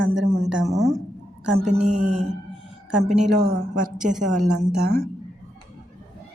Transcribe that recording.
అందరం ఉంటాము. కంపెనీలో వర్క్ చేసే వాళ్ళంతా.